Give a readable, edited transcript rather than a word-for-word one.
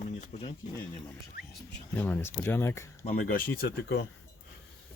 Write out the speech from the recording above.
Mamy niespodzianki? Nie, nie mamy żadnej niespodzianki. Nie ma niespodzianek. Mamy gaśnicę, tylko.